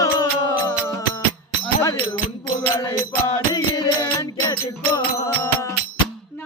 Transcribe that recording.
அதில் உன் புகழை பாடுகிறேன் கேட்டுக்கோ.